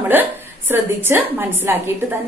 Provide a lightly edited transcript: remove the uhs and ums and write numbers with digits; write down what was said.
നമ്മൾ ശ്രദ്ധിച്ച് മനസ്സിലാക്കിയിട്ട് തന്നെ.